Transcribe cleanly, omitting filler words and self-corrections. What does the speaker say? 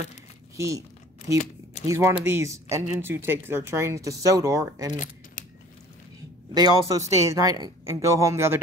He's one of these engines who takes their trains to Sodor, and they also stay the night and go home the other